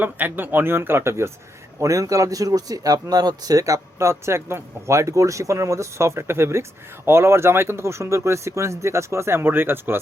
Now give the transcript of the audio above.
একদম অনিয়ন কালারটা viewers, onion colour দিয়ে শুরু করছি। আপনার হচ্ছে কাপটা হচ্ছে একদম হোয়াইট গোল্ড শিফনের মধ্যে সফট একটা fabrics. All over জামাই কিন্তু খুব সুন্দর করে সিকোয়েন্স দিয়ে কাজ করা আছে, এমব্রয়ডারি কাজ করা আছে।